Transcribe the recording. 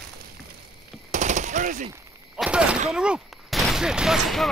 Where is he? Up there, he's on the roof! Shit, back to cover!